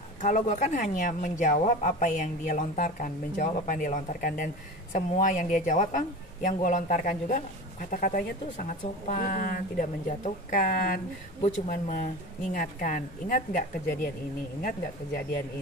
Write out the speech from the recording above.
Kalau gue kan hanya menjawab apa yang dia lontarkan, menjawab apa yang dia lontarkan, dan semua yang dia jawab kan, yang gue lontarkan juga kata-katanya tuh sangat sopan, tidak menjatuhkan. Gue cuman mengingatkan, ingat nggak kejadian ini, ingat nggak kejadian ini.